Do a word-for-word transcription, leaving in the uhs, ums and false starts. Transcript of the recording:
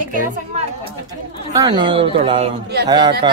Okay. Ah, no, de otro lado. Allá acá.